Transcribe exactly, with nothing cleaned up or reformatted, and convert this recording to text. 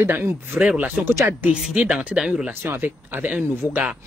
Dans une vraie relation, que tu as décidé d'entrer dans une relation avec, avec un nouveau gars.